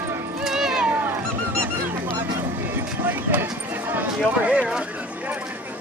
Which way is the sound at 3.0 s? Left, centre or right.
Right.